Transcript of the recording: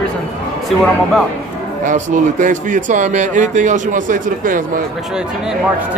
And see what I'm about. Absolutely. Thanks for your time, man. Anything else you want to say to the fans, Mike? Make sure they tune in March